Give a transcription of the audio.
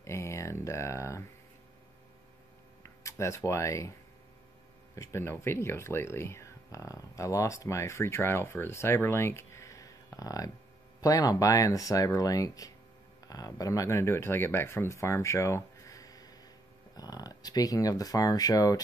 And that's why there's been no videos lately. I lost my free trial for the Cyberlink. I plan on buying the Cyberlink, but I'm not going to do it till I get back from the farm show. Speaking of the farm show,